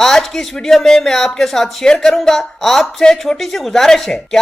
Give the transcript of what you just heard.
आज की इस वीडियो में मैं आपके साथ शेयर करूंगा। आपसे छोटी सी गुजारिश है कि